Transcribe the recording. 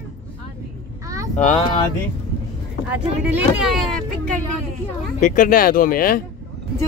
हाँ आदि। आज हम इन्हें लेने आए हैं, पिक करने। पिक करने आया तू हमें, हैं?